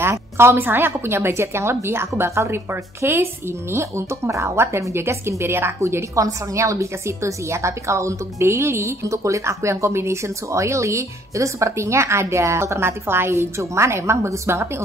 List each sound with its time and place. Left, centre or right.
0.0 s a woman's voice: right